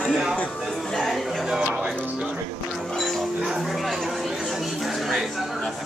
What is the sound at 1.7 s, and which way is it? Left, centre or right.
Music, right.